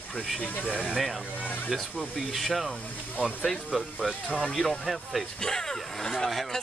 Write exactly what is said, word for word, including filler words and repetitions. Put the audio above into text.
Appreciate that. Now, this will be shown on Facebook, but Tom, you don't have Facebook yet. No, I have a.